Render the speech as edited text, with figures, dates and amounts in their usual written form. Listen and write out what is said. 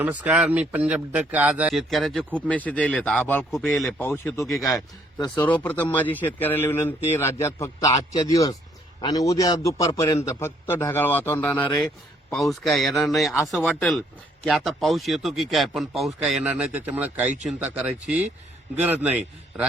नमस्कार, मी पंजाब डख. आज शेतकऱ्याचे खूप मेसेज येलेत, आभाळ खूप येले, पाऊस येतो की काय? तर सर्वप्रथम माझी शेतकऱ्याला विनंती, राज्यात फक्त आजच्या दिवस आणि उद्या दुपारपर्यंत फक्त ढगाळ वातावरण राहणार आहे. पाऊस काय येणार नाही. असं वाटेल की आता पाऊस येतो की काय, पण पाऊस काय येणार नाही. त्याच्यामुळे काही चिंता करायची गरज नाही.